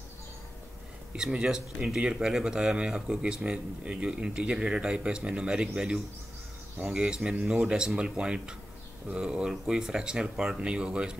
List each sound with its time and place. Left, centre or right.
1.1 s speech: centre